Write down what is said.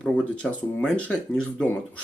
Проводять часу менше, ніж вдома. Тому